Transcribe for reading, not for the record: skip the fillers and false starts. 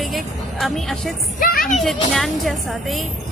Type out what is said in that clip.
आमी अशेंच आमचें ज्ञान जें आसा तें.